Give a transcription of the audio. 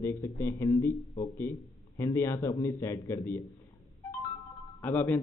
देख सकते हैं हिंदी, ओके, हिंदी यहाँ से अपनी सेट कर दी है। अब आप यहाँ।